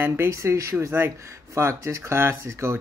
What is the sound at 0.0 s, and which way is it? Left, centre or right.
Speech, right.